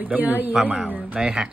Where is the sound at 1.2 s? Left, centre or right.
Right.